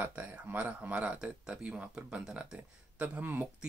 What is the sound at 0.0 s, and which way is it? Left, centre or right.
Speech, right.